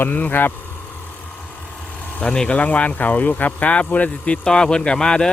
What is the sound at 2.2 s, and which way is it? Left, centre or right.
Speech, left.